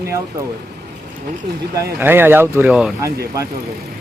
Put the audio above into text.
આવતા હોય તો ઉતરીને સીધા અહીંયા. અહીંયા જ આવતું રહેવાનું. સાંજે 5 વાગે.